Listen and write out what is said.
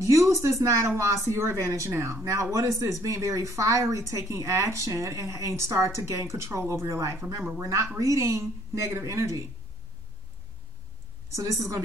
Use this Nine of Wands to your advantage now. Now, what is this? Being very fiery, taking action, and start to gain control over your life. Remember, we're not reading negative energy. So this is going to